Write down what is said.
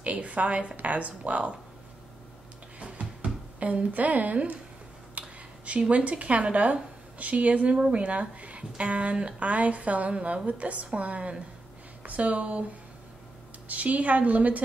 A5 as well. And then she went to Canada. She is in Rowina, and I fell in love with this one. So she had limited